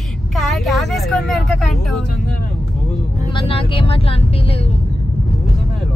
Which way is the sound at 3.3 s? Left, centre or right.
Centre.